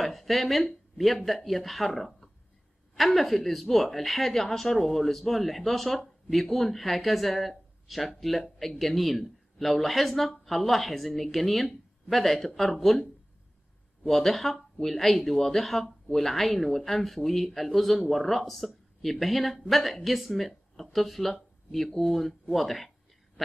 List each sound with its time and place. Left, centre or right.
0.0 s a woman's voice: centre
14.0 s a woman's voice: centre